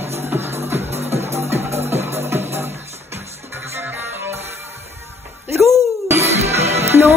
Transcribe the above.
Let's go! No.